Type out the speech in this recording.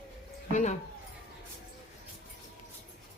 है ना।